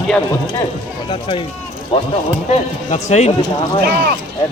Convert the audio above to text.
কি আর হচ্ছে? বর্ষা হচ্ছে? রাজশাহী। যদি না হয়।